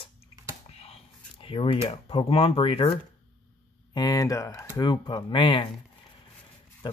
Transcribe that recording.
Here we go. Pokemon Breeder and a Hoopa. Man, the